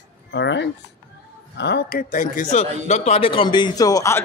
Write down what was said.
All right. Okay, thank you. So, Dr. Adekanmbi, so